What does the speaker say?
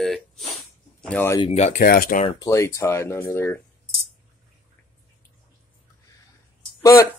Hell, I even got cast iron plates hiding under there. But